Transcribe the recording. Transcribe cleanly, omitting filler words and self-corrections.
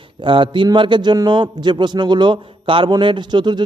3 মার্কের জন্য যে প্রশ্নগুলো, কার্বনের চতুর্যোজী।